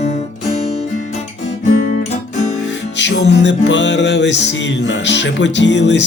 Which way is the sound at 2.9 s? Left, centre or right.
Left.